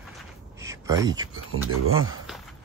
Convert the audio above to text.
Și pe aici, pe undeva.